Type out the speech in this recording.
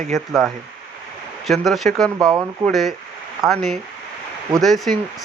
घेतला आहे. चंद्रशेखर बावनकुळे आणि उदयसिंग.